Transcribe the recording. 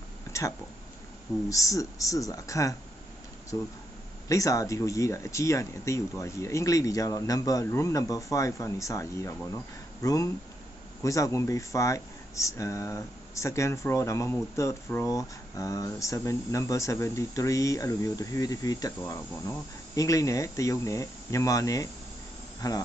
အထပ်ပေါ့။ 五室，室ဆိုအခန်းဆိုလိပ်စာဒီလိုရေးတာအကြီးကနေအသေးကိုသွားရေးတာ။အင်္ဂလိပ်တွေကျတော့ number room number 5ကနေစရေးတာပေါ့နော်။ Room ကွင်းစကွင်းပိတ်5အဲ second floor ဒါမှမဟုတ် third floor 7 number 73အဲ့လိုမျိုးတဖြည်းဖြည်းတဖြည်းတက်သွားတာပေါ့နော်အင်္ဂလိပ်နဲ့တရုတ်နဲ့မြန်မာနဲ့ဟာလာ။